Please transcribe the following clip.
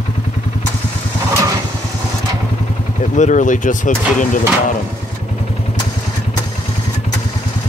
It literally just hooks it into the bottom.